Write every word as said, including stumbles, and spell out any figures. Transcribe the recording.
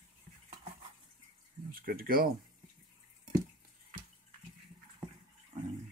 It's good to go.